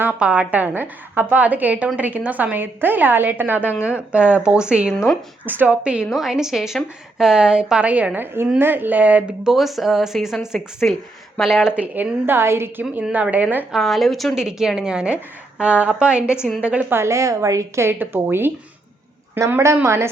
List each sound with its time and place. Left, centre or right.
0.2 s a woman's voice: right
3.8 s a woman's voice: centre
6.1 s a woman's voice: centre; by 9.3 s right
9.4 s a woman's voice: centre
10.8 s speech: centre
11.3 s speech: centre
11.7 s a woman's voice: right
12.2 s a woman's voice: right
12.9 s a woman's voice: right
13.7 s speech: centre
14.3 s a woman's voice: centre
16.9 s a woman's voice: right
17.9 s a woman's voice: right